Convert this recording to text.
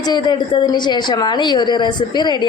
ചെയ്തെടുത്തതിന് ശേഷമാണ് ഈ ഒരു റെസിപ്പി റെഡി.